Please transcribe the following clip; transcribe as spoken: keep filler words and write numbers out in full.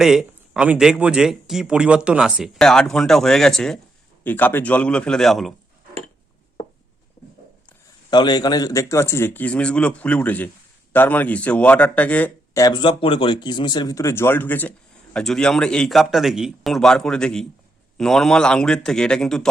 আমি দেখব যে কি পরিবর্তন আসে। আট ঘন্টা হয়ে গেছে, এই কাপের জলগুলো ফেলে দেওয়া হলো। তাহলে এখানে দেখতে পাচ্ছি যে কিশমিশগুলো ফুলে উঠেছে। তার মানে কি, সে ওয়াটারটাকে অ্যাবজর্ব করে করে কিশমিশের ভিতরে জল ঢুকেছে। আর যদি আমরা এই কাপটা দেখি, আঙুর বার করে দেখি, নর্মাল আঙুরের থেকে এটা কিন্তু।